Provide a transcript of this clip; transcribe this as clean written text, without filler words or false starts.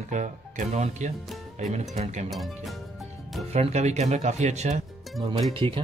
का camera on किया और ये मैंने front camera on किया, तो फ्रंट का भी कैमरा काफ़ी अच्छा है, नॉर्मली ठीक है।